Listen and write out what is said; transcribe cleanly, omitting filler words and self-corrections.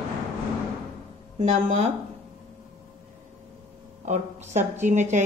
नमक और सब्जी में चाहिए।